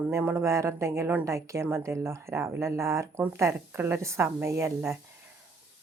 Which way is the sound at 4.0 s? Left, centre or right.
Right.